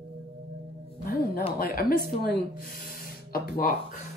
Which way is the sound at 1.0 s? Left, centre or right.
Left.